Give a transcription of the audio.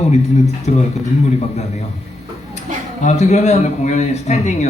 눈에 들어가니까 눈물이 막 나네요. 아무튼 그러면 오늘 공연이 스탠딩.